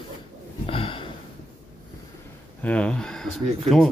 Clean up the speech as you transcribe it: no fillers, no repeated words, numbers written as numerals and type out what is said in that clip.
Ja. Was mir gefällt.